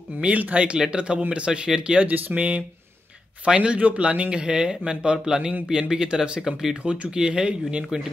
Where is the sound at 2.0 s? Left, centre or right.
Right; by 8.1 s centre.